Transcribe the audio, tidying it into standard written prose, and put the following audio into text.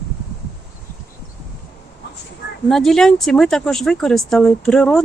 На ділянці ми також використали природну.